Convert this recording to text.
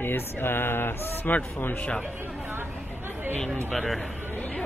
Is a smartphone shop in Badr.